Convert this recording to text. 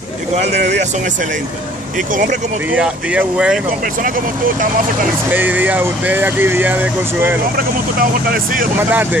Y con Alder Díaz son excelentes. Y con hombres como tú, Día bueno. Y con personas como tú estamos más fortalecidos. Usted aquí, día de consuelo. Con hombres como tú estamos fortalecidos. Comandante.